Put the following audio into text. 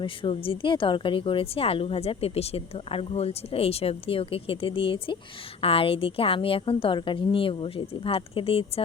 সবজি দিয়ে তরকারি করেছি, আলু ভাজা, পেঁপে সেদ্ধ আর ঘোল ছিল, এইসব দিয়ে ওকে খেতে দিয়েছি। আর এদিকে আমি এখন তরকারি নিয়ে বসেছি, ভাত খেতে ইচ্ছা।